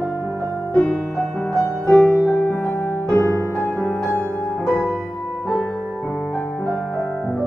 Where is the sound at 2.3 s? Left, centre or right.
Left.